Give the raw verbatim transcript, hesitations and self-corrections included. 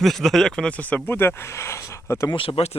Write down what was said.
Не знаю, як воно це все буде. А тому що, бачите,